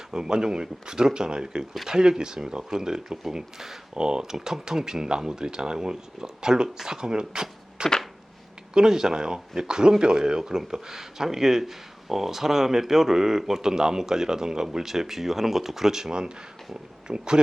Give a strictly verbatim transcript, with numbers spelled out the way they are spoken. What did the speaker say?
어, 만져보면 이렇게 부드럽잖아요. 이렇게 그 탄력이 있습니다. 그런데 조금 어, 좀 텅텅 빈 나무들 있잖아요. 발로 싹 하면 툭툭 끊어지잖아요. 이제 그런 뼈예요. 그런 뼈. 참 이게 어, 사람의 뼈를 어떤 나무까지라든가 물체에 비유하는 것도 그렇지만 어, 좀 그래.